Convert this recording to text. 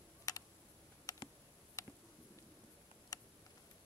(no speech)